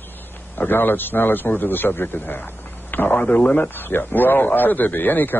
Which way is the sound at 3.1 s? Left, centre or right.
Left.